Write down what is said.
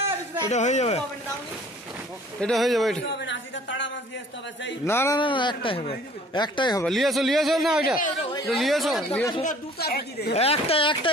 এটা হয়ে যাবে, এটা হয়ে যাবে, এটা না না না না, একটাই হবে, একটাই হবে। নিয়ে এসো, নিয়ে এসো না, ওইটা নিয়ে এসো, নিয়ে এসো, একটা একটা।